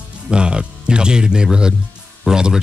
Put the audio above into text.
Your gated neighborhood where all the rich.